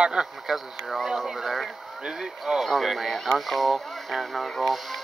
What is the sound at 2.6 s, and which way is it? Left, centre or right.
Speech, centre.